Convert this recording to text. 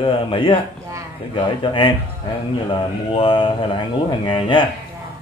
Mỹ á, sẽ gửi cho em, cũng như là mua hay là ăn uống hàng ngày nha.